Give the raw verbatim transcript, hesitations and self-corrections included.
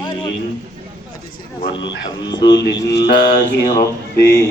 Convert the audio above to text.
والحمد لله رب.